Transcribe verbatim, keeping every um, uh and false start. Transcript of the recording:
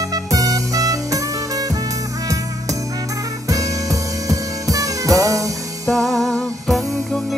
หลับตาฝันก็มี